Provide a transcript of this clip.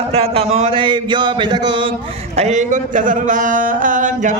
ప్రథమో దైవ్యోపి జగో ఐగుచ్చ సర్వాన్.